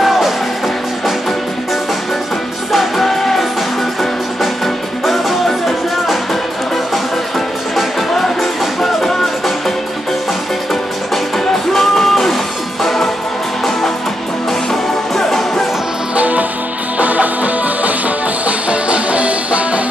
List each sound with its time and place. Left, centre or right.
2.7 s music: centre
5.0 s music: centre
8.1 s music: centre
11.3 s music: centre
14.7 s music: centre
16.2 s music: right